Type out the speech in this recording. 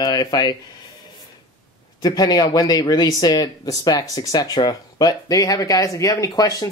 Depending on when they release it, the specs, etc. But there you have it, guys. If you have any questions,